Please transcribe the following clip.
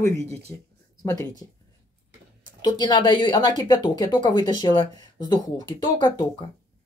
Вы видите. Смотрите. Тут не надо ее, она кипяток. Я только вытащила с духовки. Только-только.